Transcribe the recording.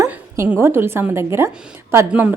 ఇంగో తులసమ్మ దగ్గర పద్మం.